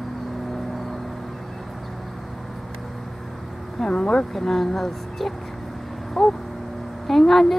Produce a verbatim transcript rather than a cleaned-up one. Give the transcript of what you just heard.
I'm working on a little stick. Oh, hang on to